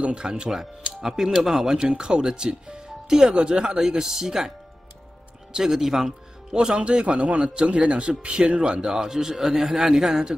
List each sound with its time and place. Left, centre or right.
0.0 s speech: centre
5.5 s speech: centre